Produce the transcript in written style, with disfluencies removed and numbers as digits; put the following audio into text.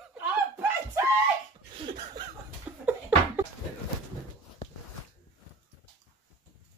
Oh, Betty!